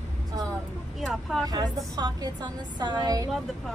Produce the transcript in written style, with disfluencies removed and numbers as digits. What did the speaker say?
Yeah, pockets. Has the pockets on the side. Love the pockets.